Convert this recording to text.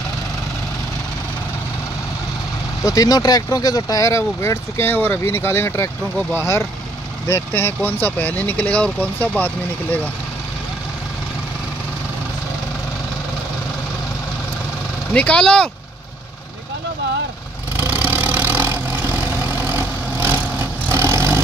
तो तीनों ट्रैक्टरों के जो टायर है वो बैठ चुके हैं और अभी निकालेंगे ट्रैक्टरों को बाहर। देखते हैं कौन सा पहले निकलेगा और कौन सा बाद में निकलेगा। निकालो, निकालो बाहर।